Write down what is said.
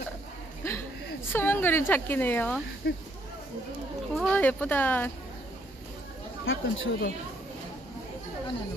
숨은 그림 찾기네요. 와, 예쁘다. 밖은 추워도.